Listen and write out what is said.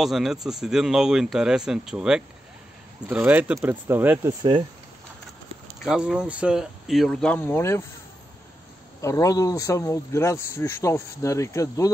Лозенец с един много интересен човек. Здравейте, представете се. Казвам се Йордан Монев. Родом съм от град Свищов на река Дунав.